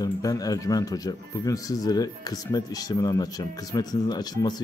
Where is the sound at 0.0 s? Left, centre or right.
Centre.